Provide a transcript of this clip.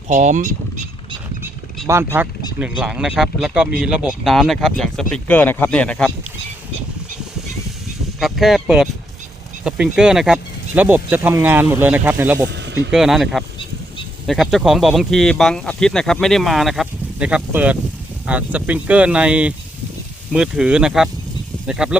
พร้อม บ้านพักหนึ่งหลังนะครับ แล้วก็มีระบบน้ำนะครับ อย่างสปริงเกอร์นะครับเนี่ยนะครับ ครับแค่เปิด สปริงเกอร์นะครับ ระบบจะทำงานหมดเลยนะครับ ในระบบสปริงเกอร์นะครับ นะครับ เจ้าของบอกบางทีบางอาทิตย์นะครับไม่ได้มานะครับนะครับ เปิด สปริงเกอร์ใน มือถือนะครับ นะครับ